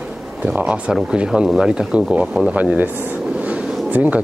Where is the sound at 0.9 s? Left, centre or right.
Centre.